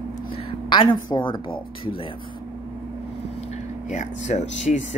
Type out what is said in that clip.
Unaffordable to live. Yeah, so she's